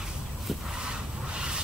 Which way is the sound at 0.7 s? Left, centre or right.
Centre.